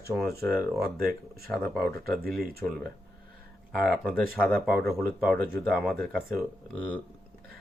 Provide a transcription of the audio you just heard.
চামচের অর্ধেক সাদা পাউডারটা দিলেই চলবে। আর আপনাদের সাদা পাউডার, হলুদ পাউডার যদি আমাদের কাছে।